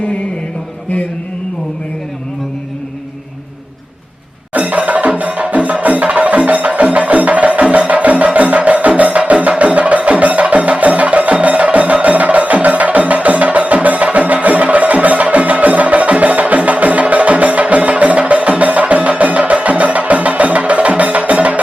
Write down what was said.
എന്നുമെന്നും.